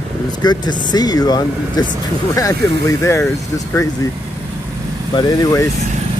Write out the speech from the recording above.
It was good to see you on just randomly there. It's just crazy. But anyways,